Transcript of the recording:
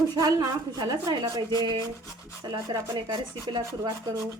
खुशाल ना खुशालच राहायला पाहिजे. चला तर आपण एका रेसिपीला सुरुवात करू.